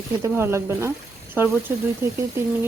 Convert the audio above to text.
খেতে ভালো লাগবে না। সর্বোচ্চ 2 থেকে 3 মিনিট।